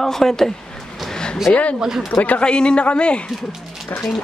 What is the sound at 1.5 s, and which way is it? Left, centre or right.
Speech, left.